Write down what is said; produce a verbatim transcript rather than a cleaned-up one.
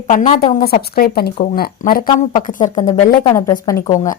பண்ணாதவங்க சப்ஸ்கிரைப் பண்ணிக்கோங்க. மறக்காம பக்கத்தில் இருக்க அந்த பெல் ஐக்கானை ப்ரெஸ் பண்ணிக்கோங்க.